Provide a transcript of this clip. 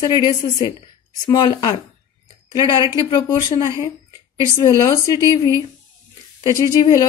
Radius असेल small are, त्याला directly proportion आहे it's velocity V, त्याची जी.